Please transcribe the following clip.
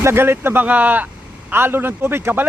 Na galit na mga alon ng tubig, kabalik.